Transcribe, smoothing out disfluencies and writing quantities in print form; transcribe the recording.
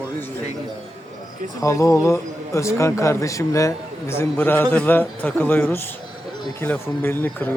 Haloğlu Özkan kardeşimle bizim brother'la takılıyoruz. İki lafın belini kırıyoruz.